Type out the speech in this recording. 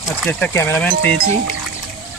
আজকে একটা ক্যামেরাম্যান পেয়েছি।